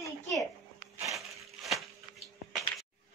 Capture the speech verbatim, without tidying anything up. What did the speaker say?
Iki.